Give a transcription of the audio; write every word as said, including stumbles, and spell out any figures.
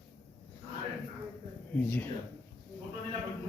এই যে।